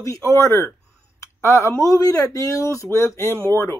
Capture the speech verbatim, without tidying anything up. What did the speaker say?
The Order. Uh, a movie that deals with immortals.